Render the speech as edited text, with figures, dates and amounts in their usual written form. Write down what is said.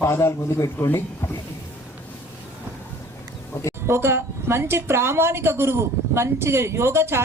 పాదాలు ముందు పెట్టుకోండి. ఒక మంచి ప్రామాణిక గురువు, మంచిగా యోగా.